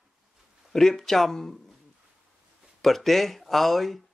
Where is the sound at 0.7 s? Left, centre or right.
Centre.